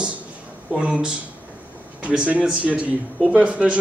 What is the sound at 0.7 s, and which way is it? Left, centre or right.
A man's voice, centre.